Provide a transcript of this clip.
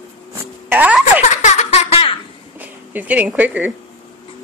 Ah! He's getting quicker.